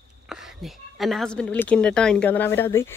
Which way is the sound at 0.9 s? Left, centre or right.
Centre.